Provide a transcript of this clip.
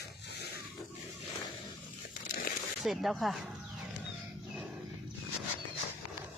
เสร็จแล้วค่ะ